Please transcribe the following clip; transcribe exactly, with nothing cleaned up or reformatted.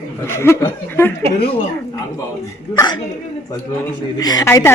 అయితే.